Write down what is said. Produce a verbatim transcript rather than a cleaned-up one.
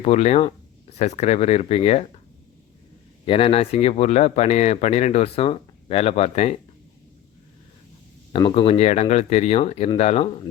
சிங்கப்பூர்லேயும் subscriber இருப்பீங்க. ஏன்னா நான் சிங்கப்பூரில் பனி பன்னிரெண்டு வருஷம் வேலை பார்த்தேன். நமக்கும் கொஞ்சம் இடங்கள் தெரியும். இருந்தாலும்.